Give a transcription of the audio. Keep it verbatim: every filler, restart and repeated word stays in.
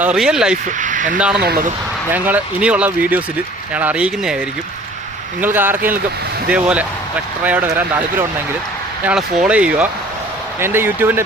Real life എന്താണെന്നുള്ളതും ഞങ്ങൾ ഇനിയുള്ള വീഡിയോസിൽ ഞങ്ങൾ അറിയിക്കുന്നതായിരിക്കും. നിങ്ങൾക്ക് ആർക്കെങ്കിലും ഇതേപോലെ ട്രക്ക് ഡ്രൈവറുടെ വരാൻ താല്പര്യമുണ്ടെങ്കിൽ ഞങ്ങളെ ഫോളോ ചെയ്യുക. എന്റെ യൂട്യൂബിന്റെ.